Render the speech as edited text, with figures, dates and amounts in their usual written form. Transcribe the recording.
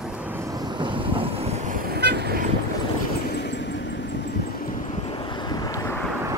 (no speech)